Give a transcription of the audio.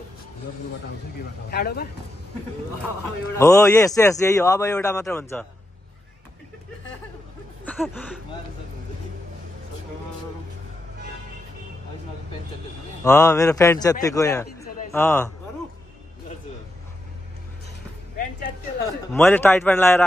हो, yes yes, यही हो। अब एउटा मात्र हुन्छ। अँ, मेरो प्यान्ट च्यात्तिएको यहाँ। अँ, मैले टाइट प्यान्ट लगाएर।